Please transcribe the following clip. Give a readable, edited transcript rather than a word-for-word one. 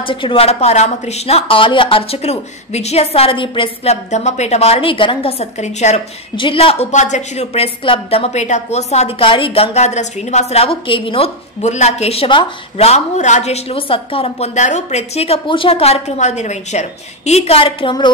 అధ్యక్షుడు అడప రామకృష్ణ, ఆలయ అర్చకులు విజయసారథి ప్రెస్ క్లబ్ దమ్మపేట వారిని ఘనంగా సత్కరించారు. జిల్లా ఉపాధ్యక్షులు ప్రెస్ క్లబ్ దమ్మపేట కోశాధికారి గంగాధర శ్రీనివాసరావు, కె వినోద్, బుర్లా కేశవ, రాము, రాజేష్లు సత్కారం పొందారు. ప్రత్యేక పూజా కార్యక్రమాలు నిర్వహించారు. ఈ కార్యక్రమంలో